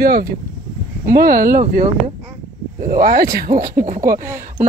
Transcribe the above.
Ovyo. Mbona unalala ovyo ovyo? Waacha.